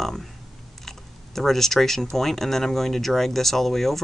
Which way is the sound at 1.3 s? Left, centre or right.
Centre.